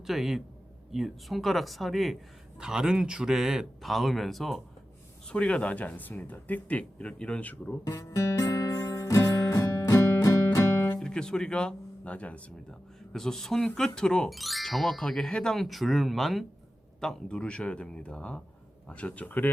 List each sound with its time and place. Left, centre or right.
0.0 s a man's voice: centre
2.6 s a man's voice: centre
5.3 s speech: centre
7.9 s speech: left
8.4 s music: left
11.0 s speech: centre
13.1 s speech: centre
14.3 s speech: centre
17.0 s speech: centre; by 19.5 s left